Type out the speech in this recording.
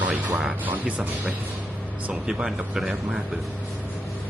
ร่อยกว่าตอนที่สั่งไป ส่งที่บ้านกับแกร็บมากเลย